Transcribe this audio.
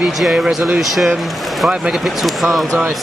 VGA resolution, 5 megapixel Carl Zeiss.